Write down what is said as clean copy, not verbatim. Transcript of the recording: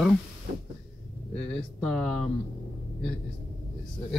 Esta.